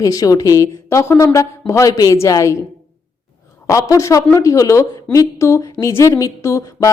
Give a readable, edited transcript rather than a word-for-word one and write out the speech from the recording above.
ভেসে ওঠে, তখন আমরা ভয় পেয়ে যাই। অপর স্বপ্নটি হলো মৃত্যু, নিজের মৃত্যু বা।